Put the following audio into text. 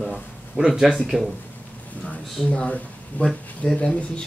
No. What if Jesse kill him? Nice. No, but that means he